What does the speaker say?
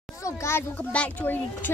So guys, welcome back to our YouTube channel.